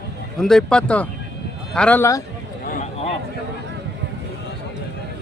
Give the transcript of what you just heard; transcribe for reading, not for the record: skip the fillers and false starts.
1.20. ಆರಲ್ಲ?